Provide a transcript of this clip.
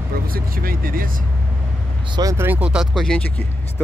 Para você que tiver interesse, só entrar em contato com a gente aqui.